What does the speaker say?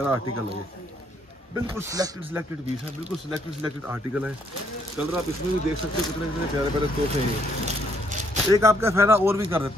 Article है ये, बिल्कुल selected selected piece है, बिल्कुल selected selected article है। कलर आप इसमें भी देख सकते हो कितने कितने प्यारे प्यारे तोहफे हैं। एक आपका फायदा और भी कर देता।